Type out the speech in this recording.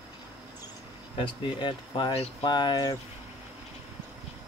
SD855.